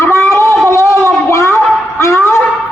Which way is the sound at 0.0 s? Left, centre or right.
Left.